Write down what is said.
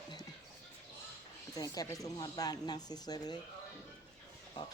จะให้แกไปส่งฮอดบ้าน นั่งสวยๆ ไปเลย ออก